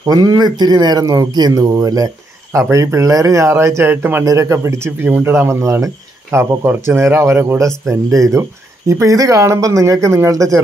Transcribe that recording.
ഒന്ന് ഇത്തിരി നേരം നോക്കി എന്ന് പോകുമല്ലേ. അപ്പോൾ ഈ പിള്ളേർ ഞായറാഴ്ച ആയിട്ട് മണ്ണിരൊക്കെ പിടിച്ച് ചൂണ്ടിടാൻ വന്നതാണ്. അപ്പോൾ കുറച്ച് നേരം അവരെ കൂടെ സ്പെൻഡ് ചെയ്തു. ഇപ്പോൾ ഇത് കാണുമ്പം നിങ്ങൾക്ക് നിങ്ങളുടെ